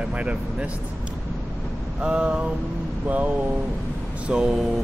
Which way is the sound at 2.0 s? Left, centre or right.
Centre.